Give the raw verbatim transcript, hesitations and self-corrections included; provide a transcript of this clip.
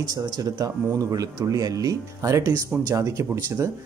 ചതച്ചെടുത്ത മൂന്ന് വെളുത്തുള്ളി അല്ലി, അര ടീസ്പൂൺ ജാതിക്ക പൊടിച്ചത്.